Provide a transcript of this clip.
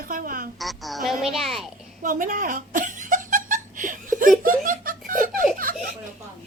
ค่อยๆวาง มันไม่ได้ วางไม่ได้เหรอ คนละฝั่ง